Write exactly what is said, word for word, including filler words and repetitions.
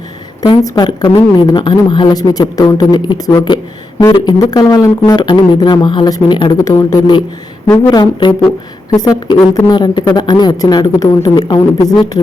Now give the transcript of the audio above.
Thanks for coming Mithuna అని మహాలక్ష్మి చెప్తూ ఉంటుంది. It's okay, మీరు ఎందుకు కలవాలనుకున్నారు అని మిథున మహాలక్ష్మిని అడుగుతూ ఉంటుంది. నువ్వు రామ్ రేపు రిసార్ట్కి వెళ్తున్నారంట కదా అని అర్చన అడుగుతూ ఉంటుంది. అవును, బిజినెస్ ట్రిప్.